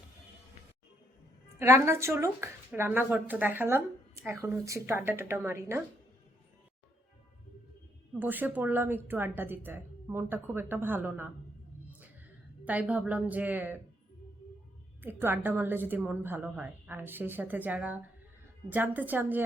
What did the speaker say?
রান্না চলুক, রান্নাঘর তো দেখালাম, এখন হচ্ছে একটু আড্ডা টাড্ডা মারি না। বসে পড়লাম একটু আড্ডা দিতে, মনটা খুব একটা ভালো না, তাই ভাবলাম যে একটু আড্ডা মারলে যদি মন ভালো হয়। আর সেই সাথে যারা জানতে চান যে